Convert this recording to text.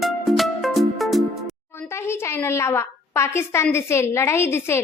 कोणताही चॅनल लावा, पाकिस्तान दिसेल, लढाई दिसेल.